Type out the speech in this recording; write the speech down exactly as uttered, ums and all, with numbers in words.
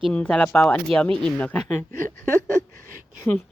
กินซาลาเปาอันเดียวไม่อิ่มหรอกค่ะ